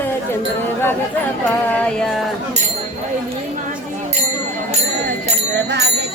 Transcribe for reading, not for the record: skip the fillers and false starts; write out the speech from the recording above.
चंद्रभागेचा पाया. पहिली माझी चंद्रभागेच्या.